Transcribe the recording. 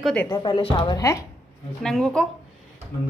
को देते हैं पहले शावर है नंगू को।